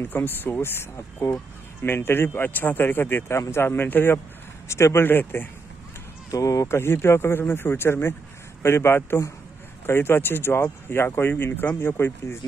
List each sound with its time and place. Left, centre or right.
0.0 s speech: left
4.6 s speech: left
6.3 s speech: left